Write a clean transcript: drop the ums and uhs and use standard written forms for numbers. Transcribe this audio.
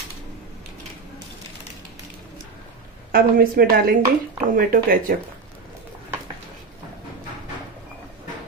अब हम इसमें डालेंगे टोमेटो केचप।